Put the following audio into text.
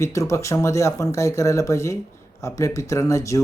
पितृपक्षामध्ये आपण काय करायला पाहिजे? आपल्या पितरांना जेव.